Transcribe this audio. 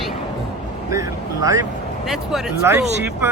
Live. That's what it's called. Live sheep.